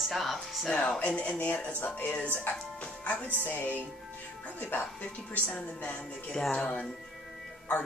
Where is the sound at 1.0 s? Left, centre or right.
Left.